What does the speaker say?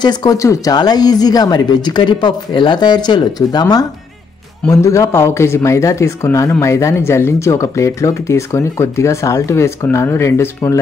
చేసుకోవచ్చు చాలా ఈజీగా. మరి veg curry puff ఎలా తయారు చేయాలో చూద్దామా? ముందుగా పావు కేజీ మైదా తీసుకున్నాను. మైదాని జల్లించి ఒక ప్లేట్లోకి తీసుకొని కొద్దిగా సాల్ట్ వేసుకున్నాను. 2 స్పూన్ల